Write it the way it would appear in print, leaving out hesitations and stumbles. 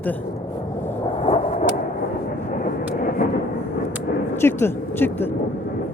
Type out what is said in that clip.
Çıktı. Çıktı.